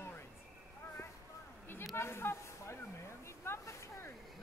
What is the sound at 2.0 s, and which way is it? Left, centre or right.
Speech, left.